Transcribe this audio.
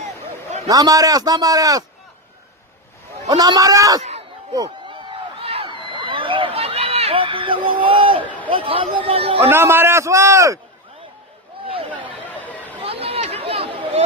ना मारेस, ना मारेस। ओ ना मारेस। ओ ना मारेस, ओए।